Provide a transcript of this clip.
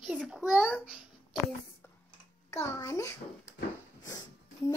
His grill is gone.